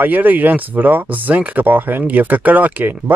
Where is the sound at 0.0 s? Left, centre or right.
Right.